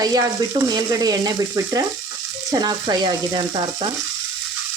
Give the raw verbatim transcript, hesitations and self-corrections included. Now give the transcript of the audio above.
Fry ಆಗಿಬಿಟ್ಟು ಮೇಲ್ಗಡೆ ಎಣ್ಣೆ ಬಿಟ್ಬಿಟ್ರೆ ಚೆನ್ನಾಗಿ ಫ್ರೈ ಆಗಿದೆ ಅಂತ ಅರ್ಥ.